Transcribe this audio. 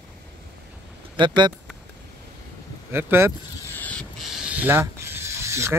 Pep, pep. Pep, pep. Là.